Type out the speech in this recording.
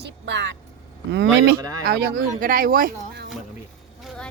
10 บาท ไม่ เอาอย่างอื่นก็ได้เว้ย เหมือนกันพี่ เออ